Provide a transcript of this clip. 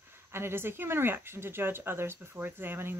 and it is a human reaction to judge others before examining